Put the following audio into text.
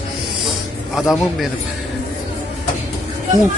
Adamım benim. Hulk.